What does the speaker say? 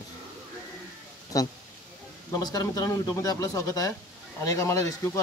सांग. नमस्कार मित्रांनो, यूट्यूबमध्ये आपलं स्वागत आहे. आणि एक आम्हाला रेस्क्यू.